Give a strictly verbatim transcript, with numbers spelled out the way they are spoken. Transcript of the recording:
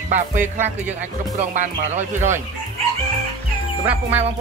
បាទពេលខ្លះគឺយើងអាចគ្រប់គ្រងបានមួយរយភាគរយ។ សម្រាប់ពុកម៉ែបង